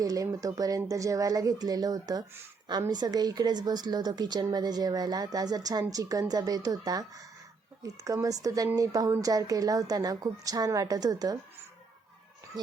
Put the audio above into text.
गेले. मग तोपर्यंत जेवायला घेतलेलं होतं. आम्ही सगळे इकडेच बसलो होतो किचनमध्ये जेवायला. तर असा छान चिकनचा बेत होता. इतकं मस्त त्यांनी पाहुणचार केला होता ना, खूप छान वाटत होतं.